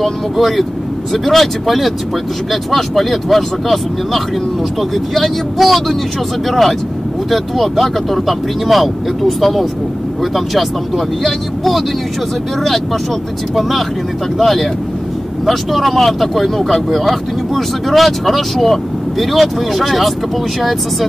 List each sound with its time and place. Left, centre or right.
0.0 s speech: centre
7.2 s speech: centre
13.6 s speech: centre